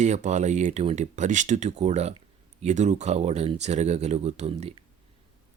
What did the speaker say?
పాలయ్యేటువంటి పరిస్థితి కూడా ఎదురు కావడం జరగగలుగుతుంది.